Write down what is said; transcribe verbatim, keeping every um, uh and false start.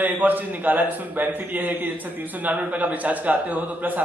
एक और चीज निकाला है जिसमें बेनिफिट ये है कि जैसे तीन सौ निन्यानवे रुपए का रिचार्ज कराते हो तो प्लस।